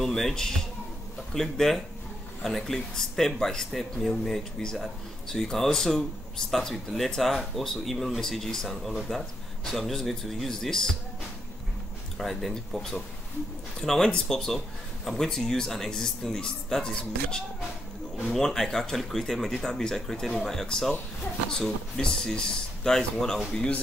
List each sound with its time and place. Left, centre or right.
0.0 s speech: centre
12.2 s speech: centre
18.1 s speech: centre